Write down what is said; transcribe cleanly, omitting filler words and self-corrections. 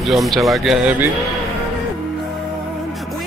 जो हम चला के आए हैं अभी।